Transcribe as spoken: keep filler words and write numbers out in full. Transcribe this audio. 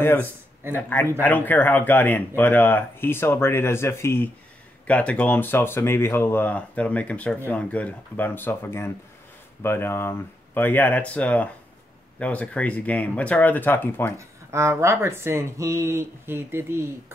It was, And I, I don't care how it got in, Yeah. but uh, he celebrated as if he got the goal himself. So maybe he'll uh, that'll make him start Yeah. feeling good about himself again. But um, but yeah, that's uh, that was a crazy game. What's our other talking point? Uh, Robertson, he he did the.